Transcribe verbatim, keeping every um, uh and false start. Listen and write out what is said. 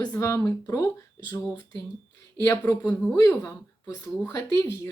З вами про жовтень. І я пропоную вам послухати вірш.